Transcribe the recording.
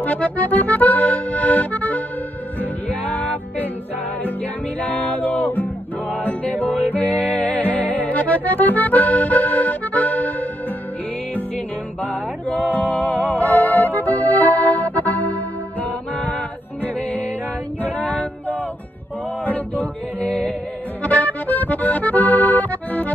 Sería pensar que a mi lado no has de volver. Y sin embargo, jamás me verán llorando por tu querer.